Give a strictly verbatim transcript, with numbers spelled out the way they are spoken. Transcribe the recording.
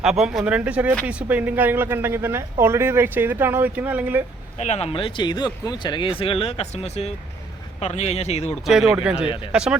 അപ്പം ഒന്ന് രണ്ട് ചെറിയ പീസ് പെയിന്റും കാര്യങ്ങളൊക്കെ ഉണ്ടെങ്കിൽ തന്നെ ഓൾറെഡി റേറ്റ് ചെയ്തിട്ടാണോ വെക്കുന്നത്, അല്ലെങ്കിൽ? അല്ല, നമ്മൾ ചെയ്ത് വെക്കും. ചില കേസുകളിൽ കസ്റ്റമേഴ്സ് പറഞ്ഞു കഴിഞ്ഞാൽ ചെയ്ത് കൊടുക്കും. ചെയ്ത് കൊടുക്കുകയും ചെയ്യും. കസ്റ്റമർ.